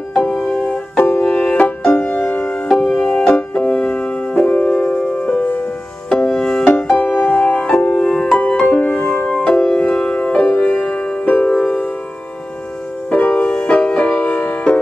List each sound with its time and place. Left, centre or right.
0.3 s music: centre
0.9 s music: left
1.2 s music: left
2.7 s music: centre
4.5 s music: left
6.0 s music: centre
13.1 s music: left